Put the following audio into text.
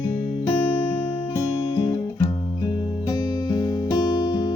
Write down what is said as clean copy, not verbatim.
(no speech)